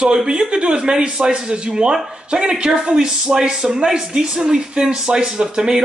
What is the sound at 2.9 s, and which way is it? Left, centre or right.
Speech, centre.